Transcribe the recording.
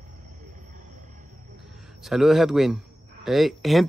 Saludos, Edwin. Hey, gente.